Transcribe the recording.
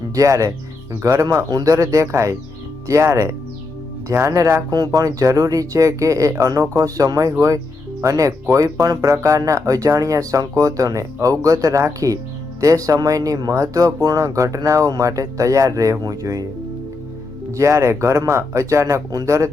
જ્યારે ઘરમાં ઉંદર દેખાય ત્યારે ધ્યાન રાખવું પણ જરૂરી છે કે એ અનોખો સમય હોય અને કોઈ પણ પ્રકારના અજાણ્યા સંકેતોને અવગત રાખી તે સમયની મહત્વપૂર્ણ ઘટનાઓ માટે તૈયાર રહેવું જોઈએ. જ્યારે ઘરમાં અચાનક ઉંદર.